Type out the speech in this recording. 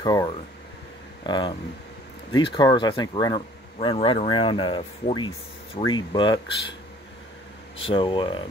car. These cars, I think, run right around 43 bucks. So.